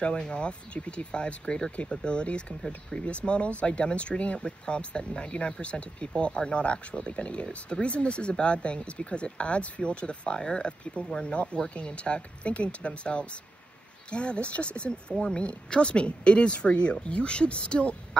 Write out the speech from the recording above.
Showing off GPT-5's greater capabilities compared to previous models by demonstrating it with prompts that 99% of people are not actually going to use. The reason this is a bad thing is because it adds fuel to the fire of people who are not working in tech thinking to themselves, yeah, this just isn't for me. Trust me, it is for you. You should still